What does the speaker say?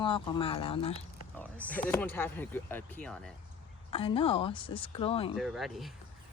งอกออกมาแล้วนะ This one's having a pea on it. I know, it's growing. They're ready.